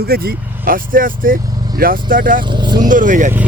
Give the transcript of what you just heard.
ঢুকেছি, আস্তে আস্তে রাস্তাটা সুন্দর হয়ে যাচ্ছে।